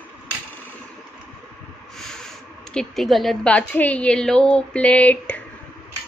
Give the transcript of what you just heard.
कितनी गलत बात है। ये लो प्लेट।